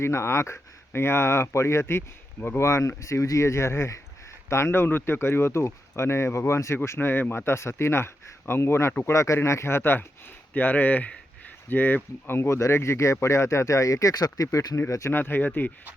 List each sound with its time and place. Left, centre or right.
0.0 s speech: left
9.0 s speech: left
10.5 s speech: left
12.4 s speech: left
14.8 s speech: left
15.1 s speech: left